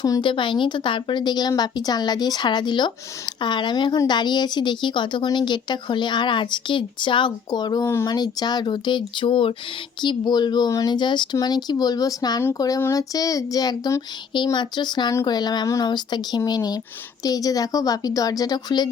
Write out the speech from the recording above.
শুনতে পাইনি। তো তারপরে দেখলাম বাপি জানলা দিয়ে সাড়া দিল। আর আমি এখন দাঁড়িয়ে আছি, দেখি কতক্ষণে গেটটা খোলে। আর আজকে যা গরম, মানে যা রোদের জোর, কি বলবো, মানে জাস্ট মানে কি বলবো, স্নান করে মনে হচ্ছে যে একদম এই মাত্র স্নান করে এলাম, এমন অবস্থা ঘেমে নিয়ে। তো এই যে দেখো বাপির দরজাটা খুলে।